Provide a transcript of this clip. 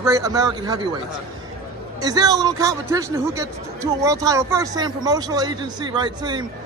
Great American heavyweights. Is there a little competition who gets to a world title first? Same promotional agency, right? Same.